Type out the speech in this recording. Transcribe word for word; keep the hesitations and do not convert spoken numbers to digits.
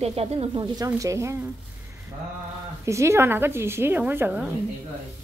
Để cho tiếng đồng hồ chỉ trong chế hết. Chỉ xí rồi nào có chỉ xí rồi mới sợ.